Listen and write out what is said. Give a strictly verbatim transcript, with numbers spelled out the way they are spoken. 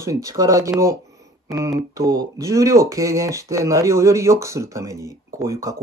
するに力木のうんと重量を軽減して鳴りをより良くするためにこういう加工。